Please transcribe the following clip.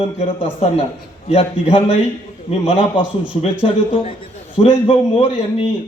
करत असताना या तिघांनाही मी मनापासून शुभेच्छा देतो. सुरेश भाऊ मोर यांनी.